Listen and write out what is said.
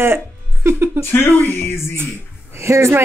Too easy. Here's my